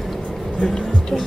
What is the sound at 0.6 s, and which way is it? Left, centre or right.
Music, left.